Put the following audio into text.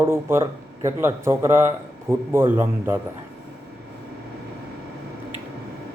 Road ઉપર કેટલાક છોકરા ફૂટબોલ રમતા હતા.